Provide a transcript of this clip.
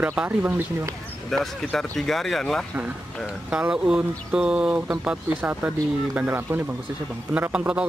Berapa hari Bang di sini Bang? Udah sekitar 3 harian lah. Kalau untuk tempat wisata di Bandar Lampung nih Bang, khususnya Bang, penerapan protokol